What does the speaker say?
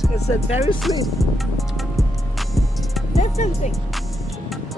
It's very sweet. Definitely.